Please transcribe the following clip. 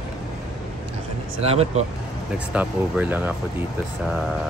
Okay na. Salamat po. Nag-stop over lang ako dito sa